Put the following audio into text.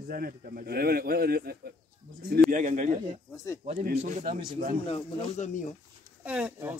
Wewe si yake angalia. Waje nimsonge damu isimame. Mnauza mio.